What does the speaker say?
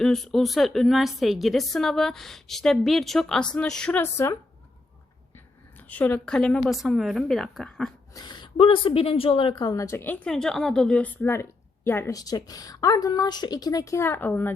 Ulusal Üniversiteye giriş sınavı, işte birçok aslında şurası, şöyle kaleme basamıyorum, bir dakika. Heh. Burası birinci olarak alınacak. İlk önce Anadolu YÖS'lüler yerleşecek. Ardından şu ikidekiler alınacak.